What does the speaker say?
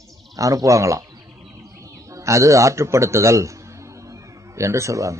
அனுப்புவாங்களாம். அது ஆற்றுப்படுத்துதல் என்று சொல்லுவாங்க.